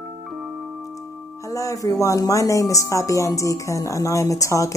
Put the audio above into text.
Hello everyone, my name is Fabianne Deacon and I am a target.